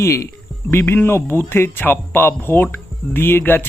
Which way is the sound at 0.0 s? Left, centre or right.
Left.